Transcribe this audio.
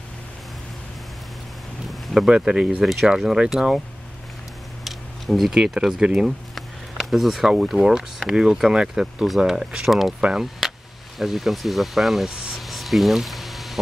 The battery is recharging right now. Indicator is green. This is how it works. We will connect it to the external fan. As you can see, the fan is spinning.